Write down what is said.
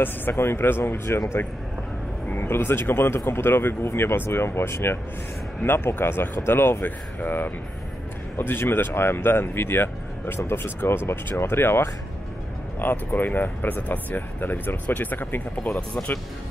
Jest taką imprezą, gdzie no tutaj producenci komponentów komputerowych głównie bazują właśnie na pokazach hotelowych. Odwiedzimy też AMD, Nvidia, zresztą to wszystko zobaczycie na materiałach. A tu kolejne prezentacje telewizorów. Słuchajcie, jest taka piękna pogoda, to znaczy